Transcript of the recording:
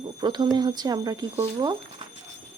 প্রথমে হচ্ছে আমরা কি করব?